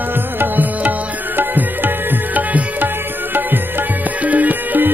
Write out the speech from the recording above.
(no speech)